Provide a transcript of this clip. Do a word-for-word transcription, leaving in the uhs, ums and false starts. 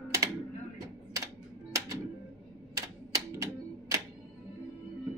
No limits.